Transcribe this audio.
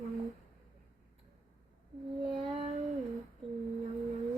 Yang.